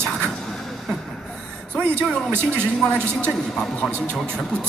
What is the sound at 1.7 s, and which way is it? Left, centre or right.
Speech, left.